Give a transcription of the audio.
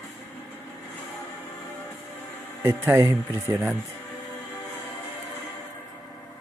Esta es impresionante.